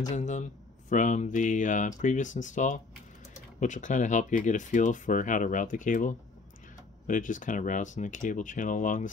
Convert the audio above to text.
In them from the previous install, which will kind of help you get a feel for how to route the cable. But it just kind of routes in the cable channel along the